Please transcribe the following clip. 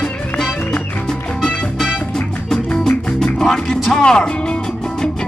On guitar,